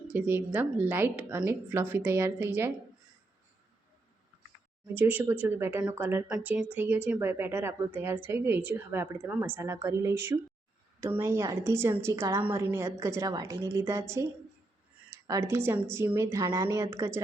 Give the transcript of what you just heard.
જેથી એકદમ લાઇટ અને ફ્લફી તૈયાર થઈ જાય. તમે જોઈ શકો છો કે બેટરનો કલર પણ ચેન્જ થઈ ગયો છે. બેટર આપણું તૈયાર થઈ ગયું છે. હવે આપણે તેમાં મસાલા કરી લઈશું. તો મેં અહીંયા અડધી ચમચી કાળા મરીને અધકચરા વાટીને લીધા છે. અડધી ચમચી મેં ધાણાને અધકચરા.